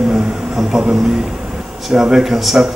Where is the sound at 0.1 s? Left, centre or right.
Centre.